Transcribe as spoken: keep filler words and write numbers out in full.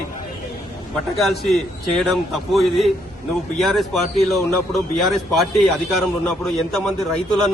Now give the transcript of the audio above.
బట్టకాల్సి చేయడం తప్పు ఇది. నువ్వు బీఆర్ఎస్ పార్టీలో ఉన్నప్పుడు, బీఆర్ఎస్ పార్టీ అధికారంలో ఉన్నప్పుడు ఎంతమంది రైతులను.